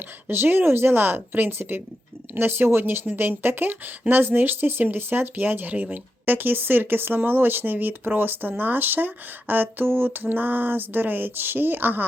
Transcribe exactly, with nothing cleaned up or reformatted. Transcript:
Жиру взяла, в принципі, на сьогоднішній день таке, на знижці сімдесят п'ять гривень. Такий сир кисломолочний від «Просто наше». Тут в нас, до речі, ага,